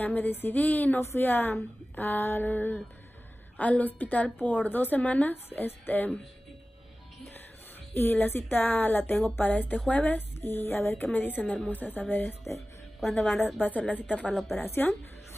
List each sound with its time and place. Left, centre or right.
0.0 s speech: left
0.9 s a woman's voice: left
5.3 s speech: left
7.9 s speech: left
10.4 s a woman's voice: left
12.5 s a woman's voice: centre
13.6 s speech: left
14.5 s speech: left